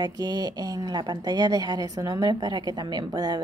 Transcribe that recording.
Aquí en la pantalla dejaré su nombre para que también pueda ver.